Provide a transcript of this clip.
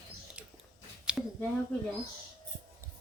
দেখা করে।